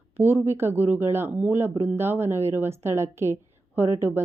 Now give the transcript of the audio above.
ಪೂರ್ವಿಕ ಗುರುಗಳ ಮೂಲ ಬೃಂದಾವನವಿರುವ ಸ್ಥಳಕ್ಕೆ ಹೊರಟು.